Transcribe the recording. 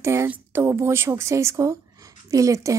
हैं तो वो बहुत शौक से इसको पी लेते हैं।